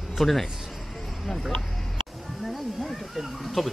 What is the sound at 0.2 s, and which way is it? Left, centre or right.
Speech, centre.